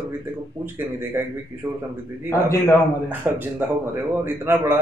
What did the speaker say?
समृद्धि को पूछ के नहीं देखा कि किशोर समृद्धि जी आप जिंदा हो मरे, आप जिंदा हो मरे हो, और इतना बड़ा।